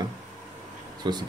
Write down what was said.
Se fosse